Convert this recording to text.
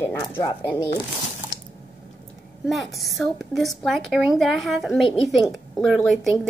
Did not drop any matte soap. This black earring that I have made me literally think.